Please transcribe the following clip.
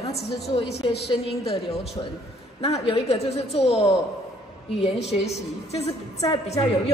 它只是做一些声音的留存。那有一个就是做语言学习，就是在比较有用。